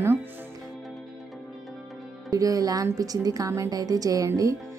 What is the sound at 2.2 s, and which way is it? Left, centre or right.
Speech, right.